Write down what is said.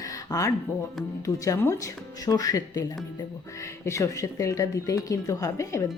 আর 2 চামচ সর্ষের তেল আমি দেবো। এই সর্ষের তেলটা দিতেই কিন্তু হবে। এবার